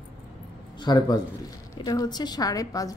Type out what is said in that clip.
5.5 ভরি। এটা হচ্ছে 5.5।